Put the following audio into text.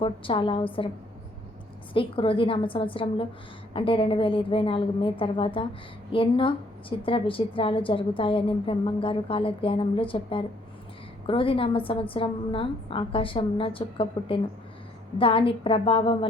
చాలా అవసరం. శ్రీ క్రోధినామ సంవత్సరంలో అంటే 2024 మే తర్వాత ఎన్నో చిత్ర విచిత్రాలు జరుగుతాయని బ్రహ్మంగారు కాలజ్ఞానంలో చెప్పారు. క్రోధినామ సంవత్సరంన ఆకాశంన చుక్క పుట్టెను. దాని ప్రభావం.